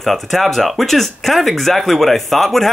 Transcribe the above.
Without the tabs out, which is kind of exactly what I thought would happen.